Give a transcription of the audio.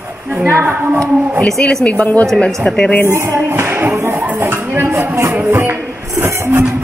Ilis-ilis mig banggod si Mads Catherine.